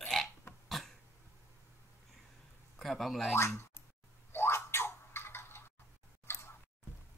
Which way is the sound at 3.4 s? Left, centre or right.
Left.